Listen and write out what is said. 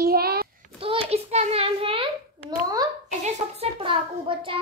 है। तो इसका नाम है नो। ऐसे सबसे पढ़ाकू बच्चा।